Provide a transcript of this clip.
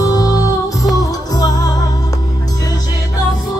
Pour toi que j'ai tant.